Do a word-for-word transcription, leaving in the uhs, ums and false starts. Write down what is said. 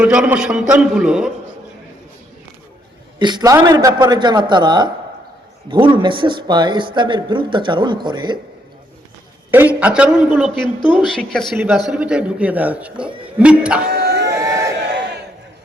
প্রজন্ম সন্তানগুলো ইসলামের ব্যাপারে যেন তারা ভুল মেসেজ পায়, ইসলামের বিরুদ্ধাচরণ করে, এই আচরণগুলো কিন্তু শিক্ষা সিলেবাসের ভিতরে ঢুকিয়ে দেওয়া হচ্ছিল মিথ্যা।